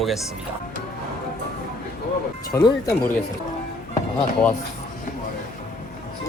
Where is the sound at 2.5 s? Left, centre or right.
Centre.